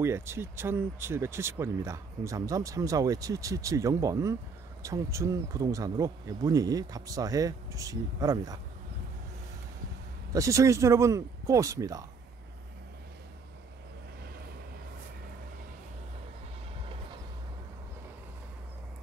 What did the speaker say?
7770번입니다. 033-345-7770번 청춘부동산으로 문의 답사해 주시기 바랍니다. 자, 시청해주신 여러분 고맙습니다.